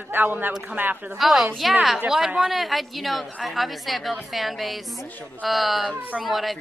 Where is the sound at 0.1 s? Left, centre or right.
Right.